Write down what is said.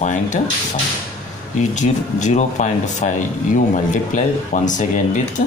0.5. You 0.5 you multiply once again with.